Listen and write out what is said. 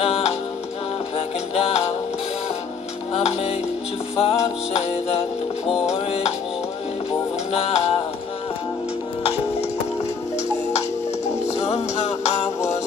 Not backing down. I made it too far to say that the war is over now. Somehow I was.